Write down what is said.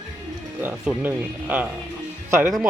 01ใส่ได้ทั้งหมด